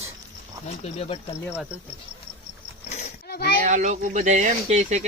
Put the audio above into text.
મને તો બે બટકા લેવા તો છે. અને આ લોકો બધા એમ કહે છે કે.